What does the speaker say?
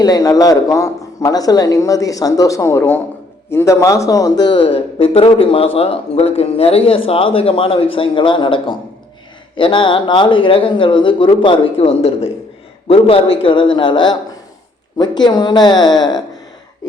நிலை நல்லா இருக்கும். மனசில் நிம்மதி, சந்தோஷம் வரும். இந்த மாதம் வந்து பிப்ரவரி மாதம் உங்களுக்கு நிறைய சாதகமான விஷயங்களாக நடக்கும். ஏன்னா 4 கிரகங்கள் வந்து குரு பார்வைக்கு வந்துடுது. குரு பார்வைக்கு வர்றதுனால முக்கியமான